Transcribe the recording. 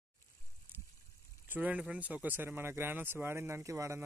చూడండి ఫ్రెండ్స్, ఒకసారి మన గ్రానుల్స్ వాడిన దానికి వాడిన.